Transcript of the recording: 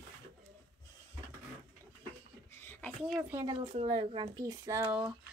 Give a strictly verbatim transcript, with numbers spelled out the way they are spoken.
I think your panda looks a little grumpy, so.